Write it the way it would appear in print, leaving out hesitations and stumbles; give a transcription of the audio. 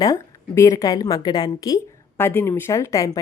బీరకాయలు మగ్గడానికి 10 నిమిషాలు టైం.